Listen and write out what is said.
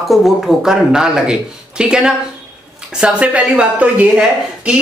वो ठोकर ना लगे, ठीक है ना। सबसे पहली बात तो ये है कि